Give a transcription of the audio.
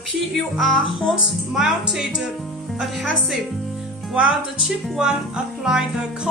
PUR hot melted adhesive, while the cheap one apply the